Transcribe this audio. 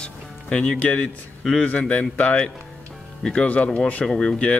And you get it loose and then tight, because that washer will get.